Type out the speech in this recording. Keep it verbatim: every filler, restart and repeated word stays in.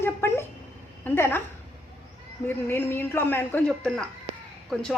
చెప్పండి, అంతేనా? మీరు నేను మీ ఇంట్లో అమ్మాయి అనుకొని చెప్తున్నా కొంచెం.